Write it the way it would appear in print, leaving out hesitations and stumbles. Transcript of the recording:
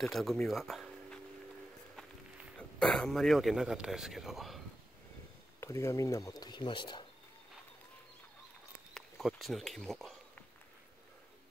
てたグミはあんまりようけなかったですけど、鳥がみんな持ってきました。こっちの木も。